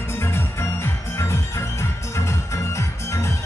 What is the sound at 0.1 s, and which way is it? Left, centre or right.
Music, left.